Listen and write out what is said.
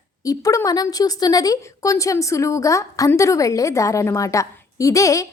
ఇప్పుడు మనం చూస్తున్నది కొంచెం సులువుగా అందరూ వెళ్ళే దారనమాట. ఇదే.